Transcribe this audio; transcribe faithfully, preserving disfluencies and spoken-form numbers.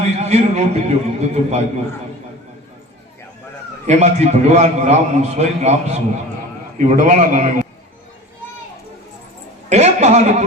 ચીર રોપી દો, ધંધો પાજો. એમાંથી ભગવાન રામ, હું સ્વયં રામ છું, એ વડવાળા નામે. એ મહાન.